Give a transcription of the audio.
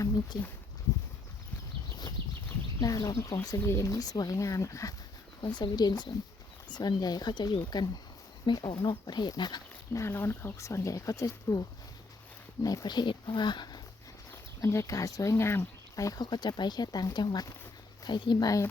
จริงๆ หน้าร้อนของสวีเดนนี่สวยงามนะคะ คนสวีเดนส่วนใหญ่เขาจะอยู่กันไม่ออกนอกประเทศนะคะ หน้าร้อนเขาส่วนใหญ่เขาจะอยู่ในประเทศเพราะว่าบรรยากาศสวยงาม ไปเขาก็จะไปแค่ต่างจังหวัด ใครที่ไป